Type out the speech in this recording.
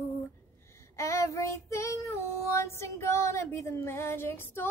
Everything once and gonna be the magic story.